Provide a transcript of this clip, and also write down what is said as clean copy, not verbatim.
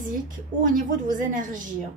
ou au niveau de vos énergies.